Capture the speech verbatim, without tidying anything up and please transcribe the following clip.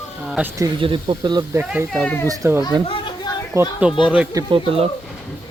জাহাজটির যদি প্রপেলর দেখাই, তাহলে বুঝতে পারবেন কত বড় একটি প্রপেলর।